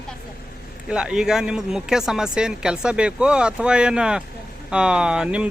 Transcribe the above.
ಇಲ್ಲ, ಈಗ ನಿಮ್ಮದು ಮುಖ್ಯ ಸಮಸ್ಯೆ ಏನು? ಕೆಲಸ ಬೇಕು ಅಥವಾ ಏನು ನಿಮ್ಮ?